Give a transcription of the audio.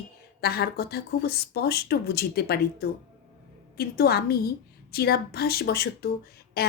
তাহার কথা খুব স্পষ্ট বুঝিতে পারিত, কিন্তু আমি চিরাভ্যাসবশত।